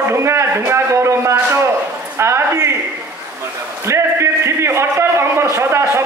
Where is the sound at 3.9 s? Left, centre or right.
Right.